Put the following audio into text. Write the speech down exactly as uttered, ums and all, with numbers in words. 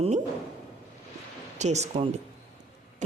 చేసుకోండి.